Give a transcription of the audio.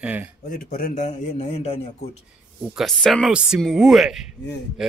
Wacha tupatane na yeye ndani ya koti. Ukasema usimuue. Yeah.